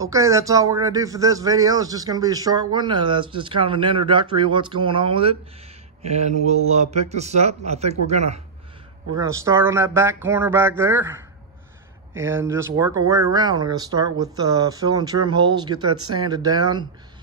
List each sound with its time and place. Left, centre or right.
0.0 s a man's voice: centre
9.2 s speech: centre